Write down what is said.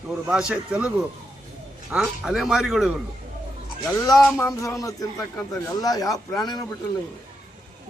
ಇವ್ರ ಭಾಷೆ ತೆಲುಗು. ಅಲೆಮಾರಿಗಳು ಇವರು. ಎಲ್ಲ ಮಾಂಸವನ್ನು ತಿಂತಕ್ಕಂಥವ್ರು, ಎಲ್ಲ ಯಾವ ಪ್ರಾಣಿನೂ ಬಿಟ್ಟಿಲ್ಲ ಇವರು.